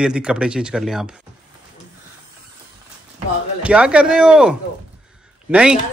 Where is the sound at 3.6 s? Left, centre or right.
Centre.